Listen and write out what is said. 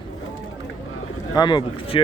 ئەمە بوو کچێ.